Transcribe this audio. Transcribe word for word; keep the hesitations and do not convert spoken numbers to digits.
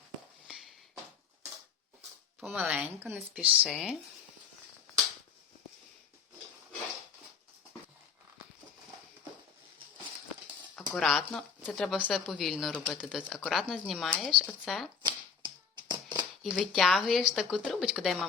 Помаленьку, не спіши. Акуратно, це треба все повільно робити. Доць. Акуратно знімаєш оце і витягуєш таку трубочку. Дай мама.